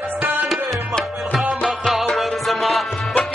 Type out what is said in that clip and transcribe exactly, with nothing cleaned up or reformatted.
ما ویل خامخا ورځمه.